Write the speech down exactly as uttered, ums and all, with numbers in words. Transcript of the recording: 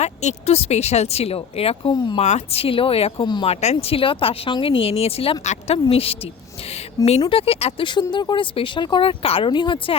একটু স্পেশাল ছিল, এরকম মাছ ছিল, এরকম মাটন ছিল, তার সঙ্গে নিয়ে নিয়েছিলাম একটা মিষ্টি। মেনুটাকে এত সুন্দর করে স্পেশাল করার কারণই হচ্ছে।